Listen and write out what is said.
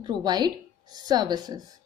Provide services.